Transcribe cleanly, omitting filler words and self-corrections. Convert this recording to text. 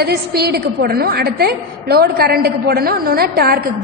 அது ஸ்பீடுக்கு போடணும், அடுத்து லோடு கரண்ட்டுக்கு போடணும், இன்னொன்று டார்க்குக்கு.